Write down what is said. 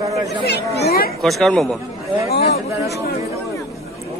Qo'chqormi bu?